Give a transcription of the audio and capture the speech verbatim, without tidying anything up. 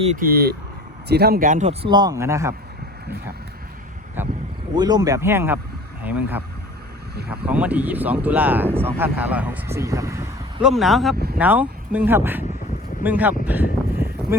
ที่สีทำการทดลองนะครับ นี่ครับ ครับอุ้ยลมแบบแห้งครับให้มึงครับ นี่ครับของวันที่ ยี่สิบสอง ตุลาสองพันห้าร้อยหกสิบสี่ ครับ ลมหนาวครับหนาวมึงครับ มึงครับ มึง